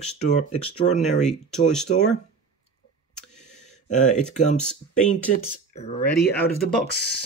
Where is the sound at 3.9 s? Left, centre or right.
Left.